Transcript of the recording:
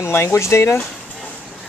Language data.